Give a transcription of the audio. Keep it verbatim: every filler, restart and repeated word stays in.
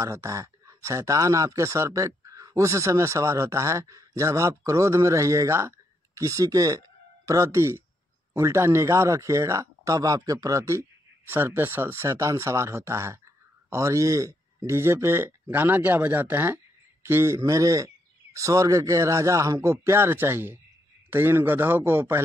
होता है। शैतान आपके सर पे उस समय सवार होता है जब आप क्रोध में रहिएगा, किसी के प्रति उल्टा निगाह रखिएगा, तब आपके प्रति सर पे शैतान सवार होता है। और ये डीजे पे गाना क्या बजाते हैं कि मेरे स्वर्ग के राजा हमको प्यार चाहिए। तो इन गधों को पहले।